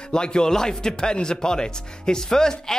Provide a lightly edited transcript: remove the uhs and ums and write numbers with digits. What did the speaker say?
Like your life depends upon it. His first